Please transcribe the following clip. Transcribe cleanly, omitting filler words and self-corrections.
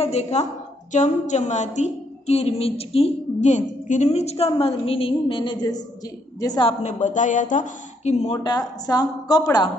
देखा? चमचमाती किरमिच की गेंद। किरमिच का मीनिंग मैंने जैसा आपने बताया था कि मोटा सा कपड़ा।